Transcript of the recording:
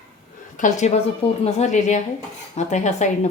खालची बाजू पूर्ण झालेली आहे. आता ह्या साईडनं.